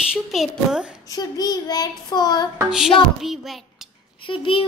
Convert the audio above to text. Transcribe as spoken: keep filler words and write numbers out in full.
Tissue paper should be wet for should be wet. Should be.